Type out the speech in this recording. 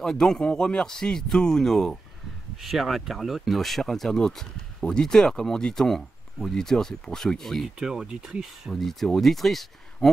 Donc on remercie tous nos chers internautes. Nos chers internautes, auditeurs, comment dit-on? Auditeurs, c'est pour ceux qui... Auditeurs, auditrices. Auditeurs, auditrices. On